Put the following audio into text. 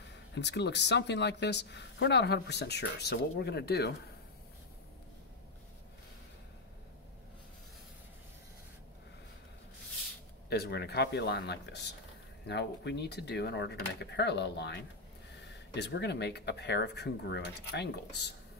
And it's going to look something like this. We're not 100% sure. So what we're going to do is we're going to copy a line like this. Now what we need to do in order to make a parallel line is we're going to make a pair of congruent angles.